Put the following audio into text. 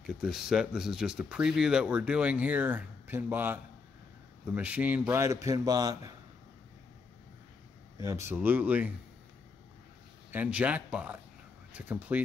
Get this set. This is just a preview that we're doing here. Pinbot, the machine, Bride of Pinbot. Absolutely. And Jackbot to complete